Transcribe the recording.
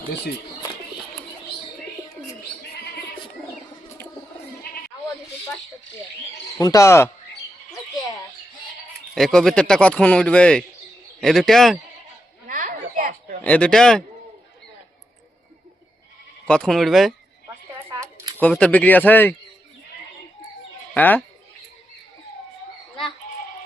দেশি। কোনটা? এ কবিতাটা কতক্ষণ উঠবে? এ দুটা, এ দুটা কতক্ষণ উঠবে? কবিতার বিক্রি আছে? হ্যাঁ। না।